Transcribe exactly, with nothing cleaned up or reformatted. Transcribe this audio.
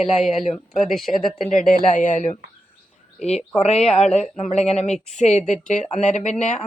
ഇടയിലായാലും പ്രതിഷേധത്തിന്റെ ഇടയിലായാലും ഈ കുറേ ആൾ നമ്മളിങ്ങനെ മിക്സ് ചെയ്തിട്ട് അന്നേരം പിന്നെ.